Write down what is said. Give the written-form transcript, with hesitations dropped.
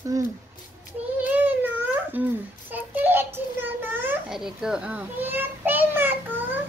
నేను. Very good. మాకు.